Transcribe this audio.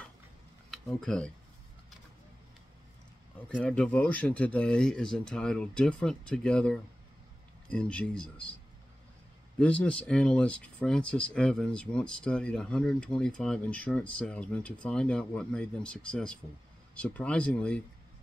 Okay, our devotion today is entitled Different Together in Jesus. Business analyst Francis Evans once studied 125 insurance salesmen to find out what made them successful. Surprisingly,